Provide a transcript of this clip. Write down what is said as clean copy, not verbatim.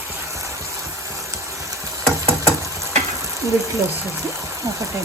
Lid close చేసి ఒక 10.